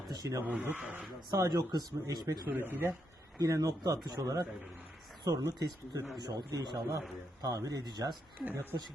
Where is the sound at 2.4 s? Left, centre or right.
Right.